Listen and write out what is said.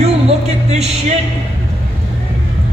You look at this shit.